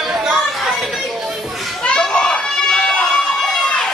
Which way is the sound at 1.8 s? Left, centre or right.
Centre.